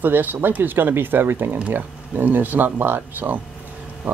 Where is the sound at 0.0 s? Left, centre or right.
Right.